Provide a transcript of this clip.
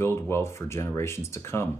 Build wealth for generations to come.